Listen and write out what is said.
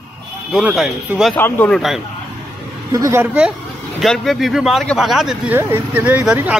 दोनों टाइम, सुबह शाम दोनों टाइम, क्योंकि घर पे बीबी मार के भगा देती है, इसके लिए इधर ही खाना।